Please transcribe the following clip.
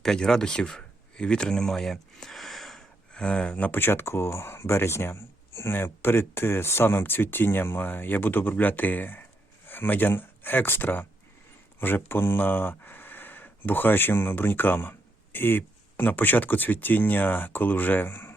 5 градусів, вітру немає на початку березня. Перед самим цвітінням я буду обробляти Медян Екстра вже по набухаючим брунькам. І на початку цвітіння, коли вже